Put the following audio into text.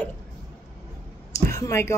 Oh my god.